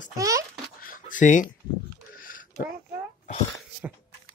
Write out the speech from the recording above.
Sí.